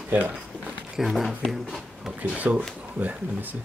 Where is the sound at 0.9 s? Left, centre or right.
Centre.